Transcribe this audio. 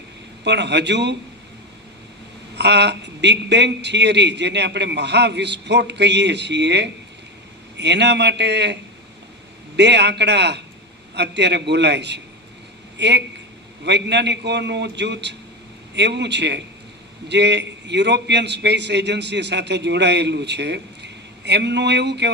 પણ હજુ આ big bang theory, જેને આપણે મહાવિસ્ફોટ કહીએ છીએ, એના માટે બે આંકડા અત્યારે બોલાય છે. એક વૈજ્ઞાનિકોનું જૂથ એવું છે જે European space agency સાથે જોડાયેલું છે, એમનું એવું કહેવાનું.